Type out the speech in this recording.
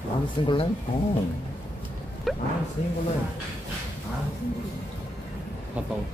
I'm single home. I'm single. I'm single. 갔다.